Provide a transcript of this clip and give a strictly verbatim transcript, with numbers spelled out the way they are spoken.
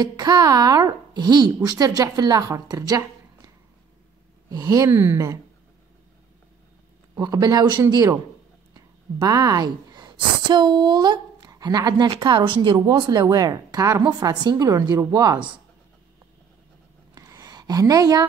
Car he، وش ترجع في الآخر؟ ترجع him، وقبلها وش نديرو؟ By. Stole، هنا عندنا ال car، وش نديرو؟ Was ولا were؟ Car مفرد singular، نديرو was. هنايا.